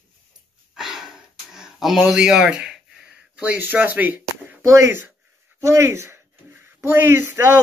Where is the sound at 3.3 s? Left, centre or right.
Right.